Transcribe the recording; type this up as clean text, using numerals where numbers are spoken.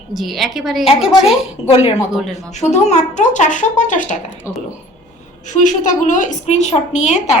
জি, একেবারে একেবারে গোল্ডের মতো, গোল্ডের মতো। শুধুমাত্র 450 টাকা। সুই সুতাগুলো স্ক্রিনশট নিয়ে তার।